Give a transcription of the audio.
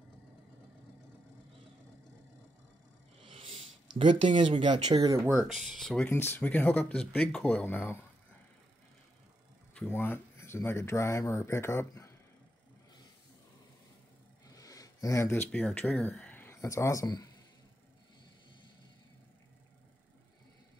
Good thing is we got trigger that works, so we can hook up this big coil now if we want. Is it like a drive or a pickup? And have this be our trigger. That's awesome.